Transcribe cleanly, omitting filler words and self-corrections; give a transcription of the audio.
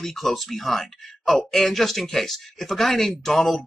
Close behind. Oh, and just in case, if a guy named Donald